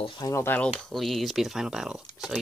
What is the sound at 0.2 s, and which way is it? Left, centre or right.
Speech, left.